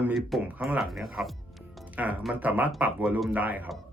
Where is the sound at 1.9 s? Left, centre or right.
Right.